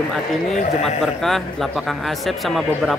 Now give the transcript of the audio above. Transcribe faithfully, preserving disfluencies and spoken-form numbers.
Jumat ini, Jumat Berkah, lapak Kang Asep sama beberapa.